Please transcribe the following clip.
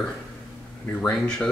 New range hood.